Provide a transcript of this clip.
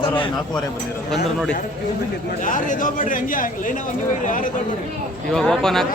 4:30 ಬಂದಿರೋದು. ಬಂದ್ರು ನೋಡಿ. ಇವಾಗ ಓಪನ್.